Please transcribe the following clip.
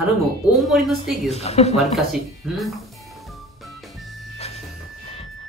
頼む大盛りのステーキですからね、わりかし。うん。